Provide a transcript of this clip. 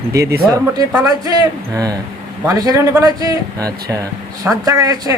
দিয়ে দিছো? ধর্মটি পালাইছি। হ্যাঁ। বালিশের পালাইছি। আচ্ছা। সাত জায়গায় এসে।